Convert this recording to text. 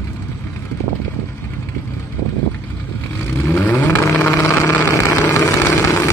(no speech)